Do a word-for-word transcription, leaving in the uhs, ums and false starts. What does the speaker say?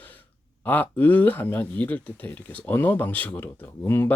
아, 으 하면 이를 뜻해. 이렇게 해서 언어 방식으로도 음방.